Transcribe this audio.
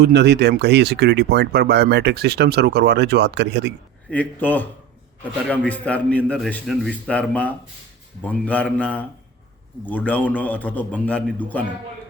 જ નથી તેમ કહી સિક્યુરિટી પોઈન્ટ પર બાયોમેટ્રિક સિસ્ટમ શરૂ કરવા રજૂઆત કરી હતી. એક તો કતારગામ વિસ્તારની અંદર રેસિડન્ટ વિસ્તારમાં ભંગારના ગોડાઉનો અથવા તો ભંગારની દુકાનો.